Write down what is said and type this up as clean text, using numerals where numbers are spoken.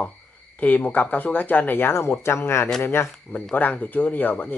Thì một cặp cao su gác chân này giá là 100.000 anh em nha. Mình có đăng từ trước đến giờ vẫn.